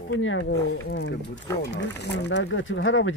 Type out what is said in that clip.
뿐이하고, 그 나그 지금 할아버지.